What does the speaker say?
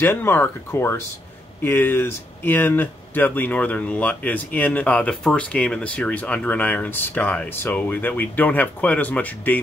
Denmark, of course, is in Deadly Northern is in the first game in the series, Under an Iron Sky, so that we don't have quite as much